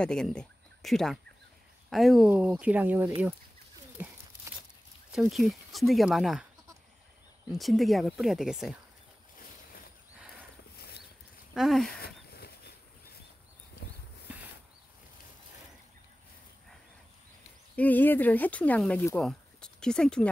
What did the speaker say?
되겠는데. 귀랑. 아이고, 귀랑 요, 저 진드기가 많아. 진드기 약을 뿌려야 되겠어요. 아휴. 이 애들은 해충약 먹이고 기생충약.